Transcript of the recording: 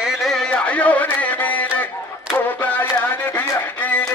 يا عيوني ميلي وبيان بيحكي.